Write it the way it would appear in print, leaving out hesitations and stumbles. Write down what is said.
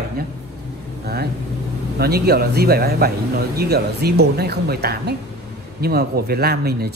Nhé. Đấy. Nó như kiểu là J727, nó như kiểu là J4 2018 ấy. Nhưng mà của Việt Nam mình này.